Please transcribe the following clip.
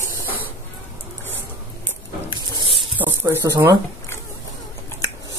टक्क यस्तोसँग।